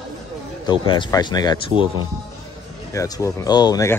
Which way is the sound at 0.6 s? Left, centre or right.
Centre.